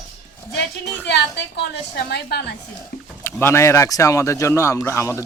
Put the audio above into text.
জেঠি নিজে হাতে কলের সেমাই বানাইছিল, বানায় রাখছে আমাদের জন্য, আমরা আমাদের।